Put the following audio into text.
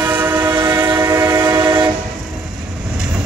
(no speech)